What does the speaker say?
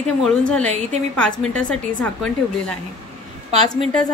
इथे मळून झालंय. इथे मी 5 मिनिटांसाठी झाकण ठेवलेलं आहे. 5 मिनिटं.